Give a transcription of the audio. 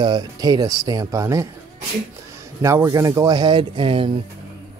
The Tayda stamp on it. Now we're going to go ahead and